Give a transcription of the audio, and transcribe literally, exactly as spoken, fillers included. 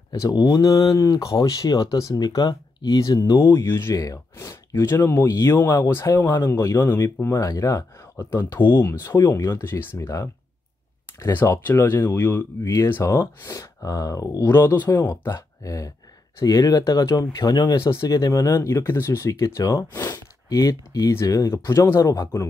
그래서 우는 것이 어떻습니까? is no use예요. use는 뭐 이용하고 사용하는 거 이런 의미뿐만 아니라 어떤 도움, 소용 이런 뜻이 있습니다. 그래서 엎질러진 우유 위에서 어, 울어도 소용없다. 예. 그래서 얘를 갖다가 좀 변형해서 쓰게 되면은 이렇게도 쓸 수 있겠죠. It is, 그러니까 부정사로 바꾸는.